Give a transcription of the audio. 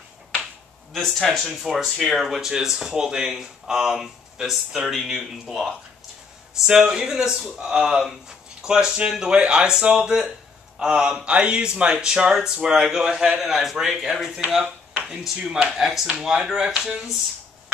this tension force here, which is holding this 30 Newton block. So even this question, the way I solved it, I use my charts where I go ahead and I break everything up into my X and Y directions.